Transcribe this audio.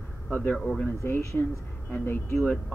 of their organizations, and they do it.